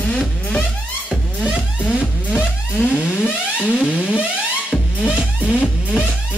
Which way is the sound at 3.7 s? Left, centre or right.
Right.